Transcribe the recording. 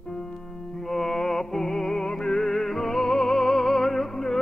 Напоминают мне.